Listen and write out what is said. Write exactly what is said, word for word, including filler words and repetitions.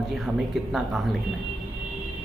हमें कितना कहाँ लिखना है।